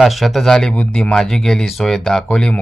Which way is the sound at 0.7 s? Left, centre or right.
Left.